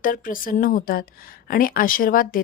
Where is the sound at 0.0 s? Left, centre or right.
Left.